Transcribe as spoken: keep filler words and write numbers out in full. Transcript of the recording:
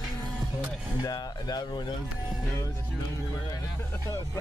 Now, now everyone knows. Knows, knows right now.